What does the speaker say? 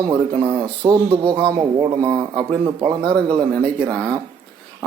இருக்கணும், சோர்ந்து போகாமல் ஓடணும் அப்படின்னு பல நேரங்களில் நினைக்கிறேன்.